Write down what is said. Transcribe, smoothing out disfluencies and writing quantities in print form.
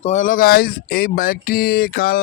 তো hello guys, এই বাইকটি কাল।